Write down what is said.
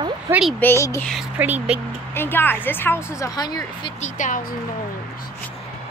Pretty big. It's pretty big. And guys, this house is $150,000.